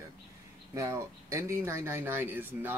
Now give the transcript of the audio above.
Now, ND999 is not